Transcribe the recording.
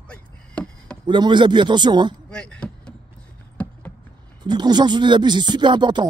Ou la mauvaise appui, attention, hein. Ouais. Faut que tu te concentres sur tes appuis, c'est super important.